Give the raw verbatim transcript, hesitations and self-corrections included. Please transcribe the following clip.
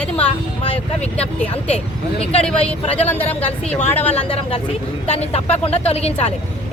అది మా మా యొక్క విజ్ఞప్తి అంతే. ఇక్కడి పోయి ప్రజలందరం కలిసి, ఈ వాడ వాళ్ళందరం కలిసి దాన్ని తప్పకుండా తొలగించాలి.